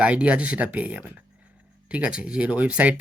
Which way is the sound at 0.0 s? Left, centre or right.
Centre.